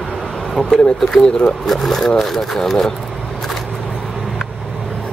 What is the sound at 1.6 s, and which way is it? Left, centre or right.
Speech, centre.